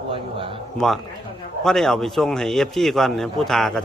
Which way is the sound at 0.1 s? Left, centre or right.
Centre.